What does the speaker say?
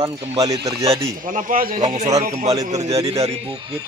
Kembali terjadi. Longsoran kembali terjadi dari bukit.